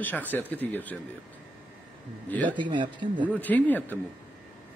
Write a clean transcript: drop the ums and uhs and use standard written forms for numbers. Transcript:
Shaxsiyatga tegyapsan deyapti. Ular tegmayapti ekanda. Ular tegmayapti bu.